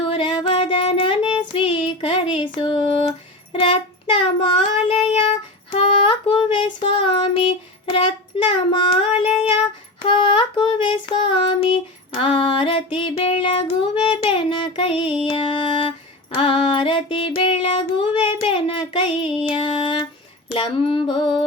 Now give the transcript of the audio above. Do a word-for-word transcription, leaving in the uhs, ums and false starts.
ಮಧುರವದನನೆ ಸ್ವೀಕರಿಸು. ರತ್ನಮಾಲೆಯ ಹಾಕುವೆ ಸ್ವಾಮಿ, ರತ್ನಮಾಲೆಯ ಹಾಕುವೆ ಸ್ವಾಮಿ, ಆರತಿ ಬೆಳಗುವೆ ಬೆನಕಯ್ಯ, ಆರತಿ ಬೆಳಗುವೆ ಬೆನಕಯ್ಯ. ಲಂಬೋ.